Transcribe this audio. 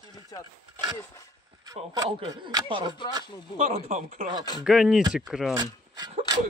Летят. Есть. Повалка, пара страшного было. Пара домкрата. Гоните кран. Какой